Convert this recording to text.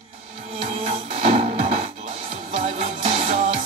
Like survive a disaster.